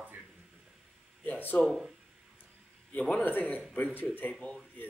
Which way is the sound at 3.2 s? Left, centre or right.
Left.